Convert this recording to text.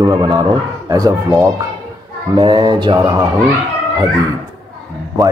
मैं बना रहा हूँ as a vlog. मैं जा रहा हूँ हदीद।